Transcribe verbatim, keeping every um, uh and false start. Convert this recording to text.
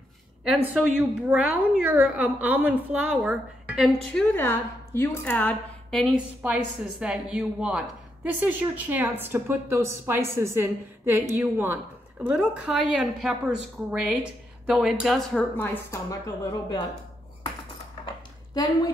And so you brown your um, almond flour, and to that you add any spices that you want. This is your chance to put those spices in that you want. A little cayenne pepper's great, though it does hurt my stomach a little bit. Then we